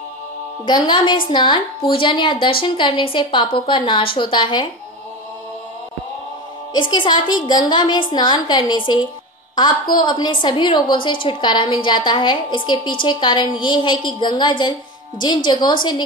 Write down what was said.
गंगा में स्नान, पूजन या दर्शन करने से पापों का नाश होता है। इसके साथ ही गंगा में स्नान करने से आपको अपने सभी रोगों से छुटकारा मिल जाता है। इसके पीछे कारण ये है कि गंगा जल जिन जगहों से